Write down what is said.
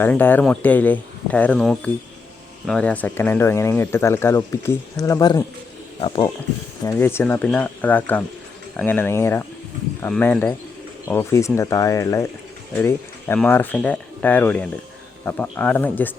എന്തായാലും tyre മൊട്ടയായില്ലേ, tyre നോക്ക് എന്താ പറയുക, സെക്കൻഡ് ഹാൻഡോ എങ്ങനെയെങ്കിലും ഇട്ട് തൽക്കാലം ഒപ്പിക്ക് എന്നെല്ലാം പറഞ്ഞു. അപ്പോൾ ഞാൻ വിചാരിച്ചു എന്നാൽ പിന്നെ അതാക്കാം. അങ്ങനെ നേരെ അമ്മേന്റെ ഓഫീസിന്റെ താഴെയുള്ള ഒരു MRFന്റെ ടയർ ഓടിയുണ്ട്. അപ്പോൾ അവിടെ നിന്ന് ജസ്റ്റ്.